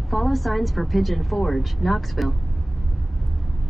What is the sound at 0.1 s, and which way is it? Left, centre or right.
A woman's voice, centre.